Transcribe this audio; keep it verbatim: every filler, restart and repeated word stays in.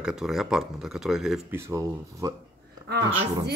Который apartment, а который я вписывал в А, а insurance.